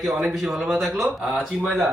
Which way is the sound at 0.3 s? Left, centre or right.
Centre.